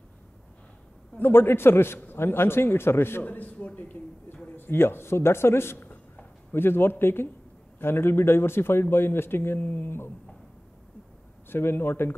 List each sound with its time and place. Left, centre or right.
1.2 s a man's voice: left
4.6 s speech: left
5.8 s a sound: left
7.8 s a man's voice: left
11.4 s a man's voice: left